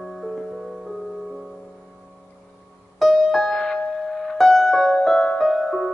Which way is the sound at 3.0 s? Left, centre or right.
Centre.